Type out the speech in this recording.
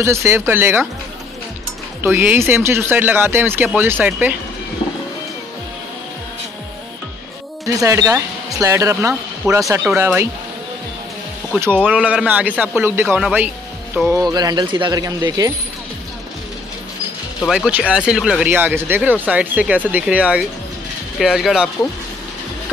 उसे सेव कर लेगा। तो यही सेम चीज़ उस साइड लगाते हैं इसके अपोजिट साइड पे। दूसरी साइड का है स्लाइडर अपना पूरा सेट हो रहा है भाई। कुछ ओवरऑल अगर मैं आगे से आपको लुक दिखाऊँ ना भाई, तो अगर हैंडल सीधा करके हम देखें तो भाई कुछ ऐसी लुक लग रही है आगे से, देख रहे हो साइड से कैसे दिख रही है आगे क्रैश गार्ड आपको।